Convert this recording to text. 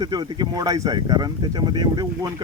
होती की मोडायचं आहे, कारण त्याच्यामध्ये एवढे उगवण.